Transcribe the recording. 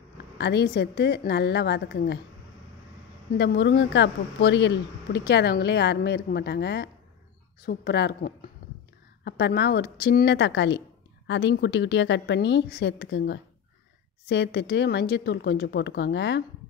அதையும் சேர்த்து நல்லா வதக்குங்க. இந்த முருங்கைக்காய் பொரியல் பிடிக்காதவங்களே யாருமே இருக்க மாட்டாங்க, சூப்பராக இருக்கும். அப்புறமா ஒரு சின்ன தக்காளி அதையும் குட்டி குட்டியாக கட் பண்ணி சேர்த்துக்குங்க. சேர்த்துட்டு மஞ்சத்தூள் கொஞ்சம் போட்டுக்கோங்க.